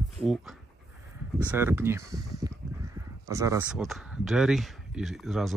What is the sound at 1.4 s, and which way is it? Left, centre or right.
Speech, centre.